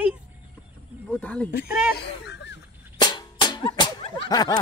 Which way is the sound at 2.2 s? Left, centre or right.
Left.